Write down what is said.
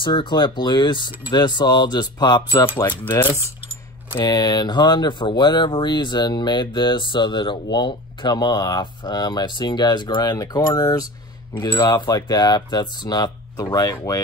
Circlip loose, this all just pops up like this. And Honda, for whatever reason, made this so that it won't come off. I've seen guys grind the corners and get it off like that. That's not the right way.